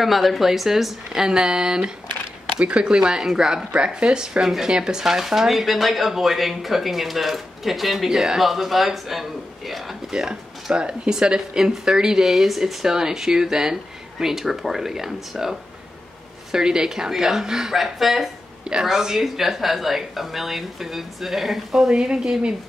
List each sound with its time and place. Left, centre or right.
0.0 s speech: centre
3.7 s speech: right; by 9.9 s centre
10.1 s speech: right
16.5 s speech: centre
18.6 s speech: centre